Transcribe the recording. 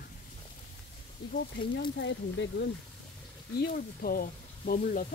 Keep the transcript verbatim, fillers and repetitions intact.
이곳 백련사의 동백은 이월부터 머물러서.